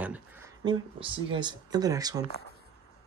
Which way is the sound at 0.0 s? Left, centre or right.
Centre.